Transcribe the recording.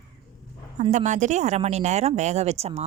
அந்த மாதிரி அரை மணி நேரம் வேக வச்ச.